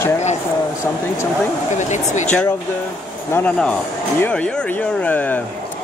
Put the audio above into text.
Chair of something, something? Okay, but let's switch. Chair of the... No. You're.